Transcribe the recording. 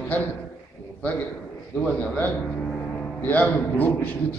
يخلي ويفاجئ دول العلاج بيعمل drop شديد.